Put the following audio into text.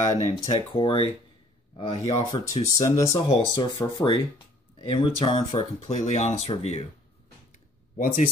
Named Tekori. He offered to send us a holster for free in return for a completely honest review. Once he